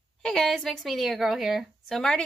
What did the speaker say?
Hey guys, Mixed Media Girl here. So Mardi